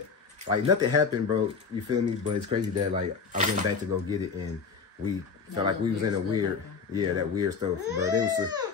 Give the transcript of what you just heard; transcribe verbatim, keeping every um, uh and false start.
Like, nothing happened, bro. You feel me? But it's crazy that, like, I went back to go get it and we felt like we was in a weird, yeah, that weird stuff, bro. They was just,